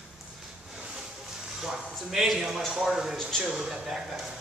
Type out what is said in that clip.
1. It's amazing how much harder it is too with that backpack.